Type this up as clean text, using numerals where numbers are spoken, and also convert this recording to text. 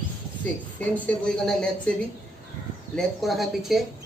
6। Same step वही करना है लेफ्ट से भी, लेफ्ट को रखा है पीछे।